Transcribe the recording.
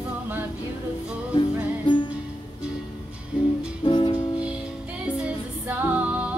For my beautiful friend. This is a song.